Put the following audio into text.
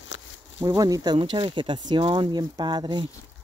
Muy bonitas, mucha vegetación, bien padre.